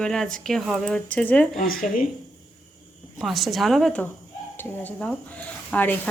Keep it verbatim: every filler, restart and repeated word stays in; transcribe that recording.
আজকে হবে হচ্ছে যে পাঁচটা দিই। পাঁচটা ঝাল হবে তো, ঠিক আছে দাও। আর এখানে।